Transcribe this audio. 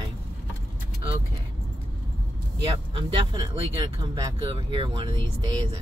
Okay. Yep, I'm definitely going to come back over here one of these days.